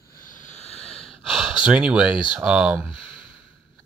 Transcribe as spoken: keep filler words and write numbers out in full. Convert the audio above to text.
So anyways, um,